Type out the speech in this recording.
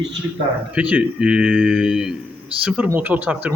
İşçilik dahil. Peki sıfır motor taktırmak.